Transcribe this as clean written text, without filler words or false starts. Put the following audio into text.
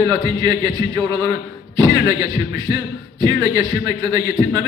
Latince'ye geçince oraları Kiril'e geçirmişti. Kiril'e geçirmekle de yetinmemiş.